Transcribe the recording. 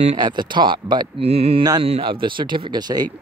At the top, but none of the certificates, eh?